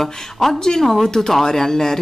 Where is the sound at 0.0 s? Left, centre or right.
Centre.